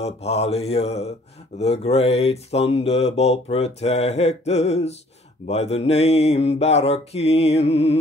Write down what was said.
Palia, the great thunderbolt protectors, by the name Barakim.